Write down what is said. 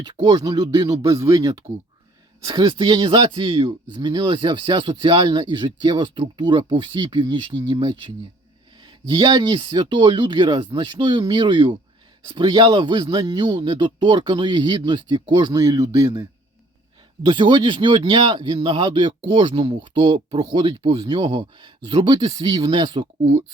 Кожну людину без винятку. З християнізацією змінилася вся соціальна і життєва структура по всій північній Німеччині. Діяльність святого Людгера значною мірою сприяла визнанню недоторканої гідності кожної людини. До сьогоднішнього дня він нагадує кожному, хто проходить повз нього, зробити свій внесок у